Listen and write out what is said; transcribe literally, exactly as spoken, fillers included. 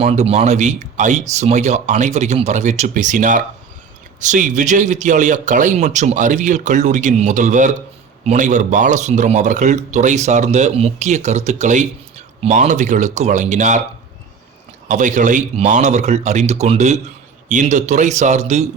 ஆண்டு மாணவி ஐ சுமையா அனைவரையும் வரவேற்று பேசினார். ஸ்ரீ விஜய் வித்யாலயா கலை மற்றும் அறிவியல் கல்லூரியின் முதல்வர் முனைவர் பாலசுந்தரம் அவர்கள் துறை சார்ந்த முக்கிய கருத்துக்களை மாணவிகளுக்கு வழங்கினார். அவைகளை மாணவர்கள் அறிந்து கொண்டு இந்த துறை சார்ந்து.